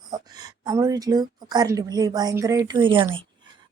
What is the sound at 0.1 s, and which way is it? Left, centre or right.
A woman's voice, centre.